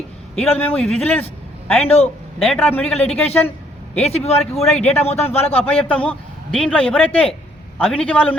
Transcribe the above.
ఈరోజు మేము ఈ vigilance and director of medical education, ACB వారికి కూడా ఈ డేటా మొత్తం వాళ్ళకు అప్పచెప్తాము. దీంట్లో ఎవరైతే అవినీతి వాళ్ళు.